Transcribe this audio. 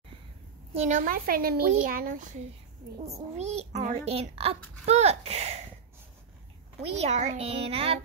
You know my friend Emiliano, he reads. We are in a book. We are in a